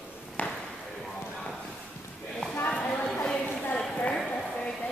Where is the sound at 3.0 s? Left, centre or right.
Centre.